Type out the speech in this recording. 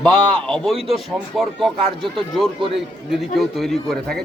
বা অবৈধ সম্পর্ক কার্যত জোর করে যদি কেউ তৈরি করে থাকে।